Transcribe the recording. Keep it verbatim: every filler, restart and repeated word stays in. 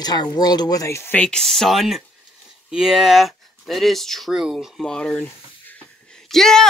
Entire world with a fake sun. Yeah, that is true, Modern. Yeah!